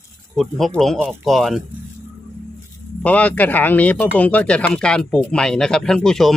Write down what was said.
ขุดฮกหลงออกก่อน เพราะว่ากระถางนี้พ่อพงก็จะทำการปลูกใหม่นะครับ ท่านผู้ชม